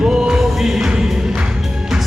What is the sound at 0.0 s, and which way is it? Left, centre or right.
Music, centre.